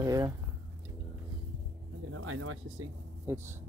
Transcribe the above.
Here. I know, I see. It's.